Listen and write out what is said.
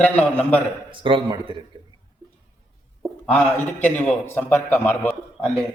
ಅವ್ರ number scroll ಮಾಡ್ತೀರಿ. ಇದಕ್ಕೆ ನೀವು ಸಂಪರ್ಕ ಮಾಡ್ಬೋದು ಅಲ್ಲಿ.